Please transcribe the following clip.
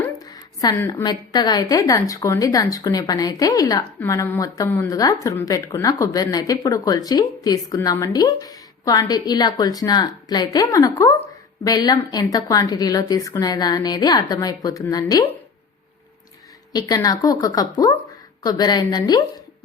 మెత్తగా అయితే దంచుకోండి. దంచుకునే పని అయితే ఇలా మనం మొత్తం ముందుగా తురిమి పెట్టుకున్న కొబ్బరిని అయితే ఇప్పుడు కొలిచి తీసుకుందామండి. క్వాంటిటీ ఇలా కొలిచినట్లయితే మనకు బెల్లం ఎంత క్వాంటిటీలో తీసుకునేది అనేది అర్థమైపోతుందండి. ఇక్కడ నాకు ఒక కప్పు కొబ్బరి అయిందండి.